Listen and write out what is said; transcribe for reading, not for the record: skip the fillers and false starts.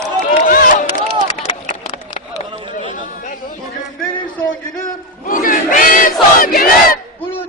Bugün benim son günüm. Bugün benim son günüm. Burada.